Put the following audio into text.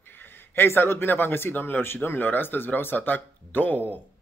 Hei, salut, bine v-am găsit, doamnelor și domnilor! Astăzi vreau să atac două